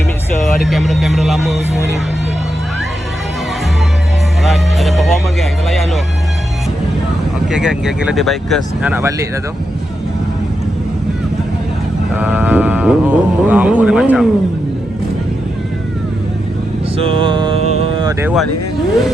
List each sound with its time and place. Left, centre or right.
0.4 s speech: centre
4.4 s speech: centre
7.5 s speech: centre
12.1 s a sound: centre
17.0 s speech: centre